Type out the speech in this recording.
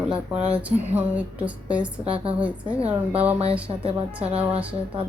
করার জন্য একটু স্পেস রাখা হয়েছে, কারণ বাবা মায়ের সাথে বাচ্চারাও আসে।